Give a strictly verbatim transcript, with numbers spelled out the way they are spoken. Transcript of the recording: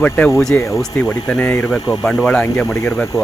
ಬಟ್ಟೆ ಊಜಿ ಔಷಧಿ ಹೊಡಿತಾನೇ ಇರಬೇಕು, ಬಂಡವಾಳ ಹಂಗೆ ಮಡಗಿರಬೇಕು.